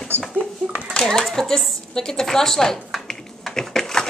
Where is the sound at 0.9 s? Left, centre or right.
Centre.